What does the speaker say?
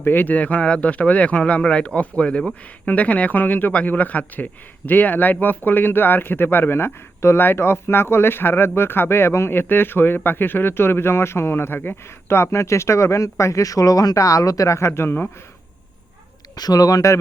এই যে এখন রাত 10টা বাজে, এখন হলো আমরা লাইট অফ করে দেবো। কিন্তু দেখেন এখনও কিন্তু পাখিগুলো খাচ্ছে। যে লাইট অফ করলে কিন্তু আর খেতে পারবে না। তো লাইট অফ না করলে সারা রাত ভর খাবে এবং এতে পাখির শরীরে চর্বি জমার সম্ভাবনা থাকে। তো আপনার চেষ্টা করবেন পাখিকে 16 ঘন্টা আলোতে রাখার জন্য। 16 ঘন্টার।